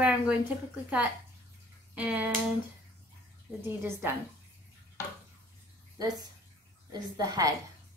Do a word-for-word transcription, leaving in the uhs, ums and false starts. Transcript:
Where I'm going to typically cut, and the deed is done. This is the head.